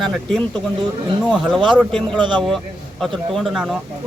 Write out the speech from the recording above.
ನನ್ನ ಟೀಮ್ ತೊಗೊಂಡು ಇನ್ನೂ ಹಲವಾರು ಟೀಮ್ಗಳದಾವು, ಅದನ್ನು ತೊಗೊಂಡು ನಾನು.